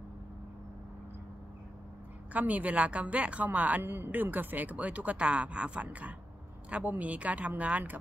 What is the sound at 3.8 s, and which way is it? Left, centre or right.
Speech, right.